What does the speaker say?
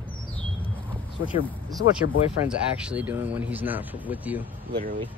This is what your boyfriend's actually doing when he's not with you. Literally.